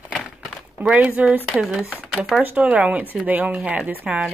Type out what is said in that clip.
razors, because the first store that I went to, they only had this kind.